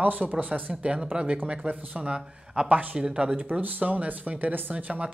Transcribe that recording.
O seu processo interno para ver como é que vai funcionar a partir da entrada de produção, né? Se for interessante, a